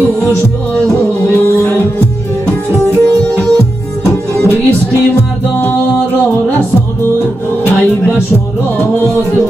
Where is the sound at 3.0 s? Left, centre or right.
Centre.